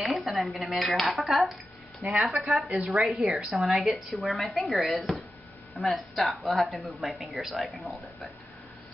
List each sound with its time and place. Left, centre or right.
0.0 s speech: centre
2.0 s speech: right
2.9 s speech: centre
3.3 s a woman's voice: centre
3.8 s speech: centre